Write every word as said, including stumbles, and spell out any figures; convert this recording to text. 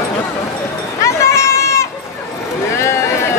頑張れ。